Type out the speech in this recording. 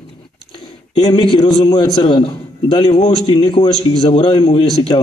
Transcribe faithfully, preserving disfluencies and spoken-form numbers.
Е, Мики, розум моја црвена, дали воопшто и некогаш ќе ги заборавиме овие сеќавања?